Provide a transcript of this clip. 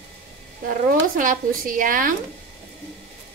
Terus labu siam.